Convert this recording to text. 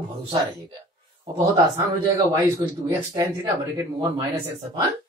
भरोसा रहेगा और बहुत आसान हो जाएगा। Y equal to x tan theta bracket में 1 minus x upon.